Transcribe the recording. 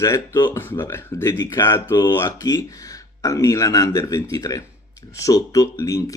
Progetto, vabbè, dedicato a chi? Al Milan Under 23. Sotto link.